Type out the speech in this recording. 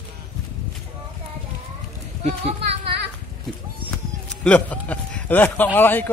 Loh, lah kok malah ikut.